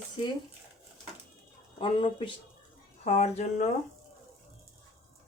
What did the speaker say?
অন্য পিস হওয়ার জন্য।